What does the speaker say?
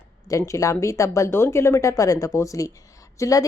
ज्यांची लांबी तब्बल 2 किलोमीटरपर्यंत पोहोचली. जिल्हाधिकारी.